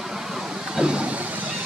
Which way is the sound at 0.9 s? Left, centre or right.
Right.